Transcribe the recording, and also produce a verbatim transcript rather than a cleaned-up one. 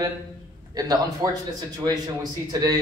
In the unfortunate situation we see today.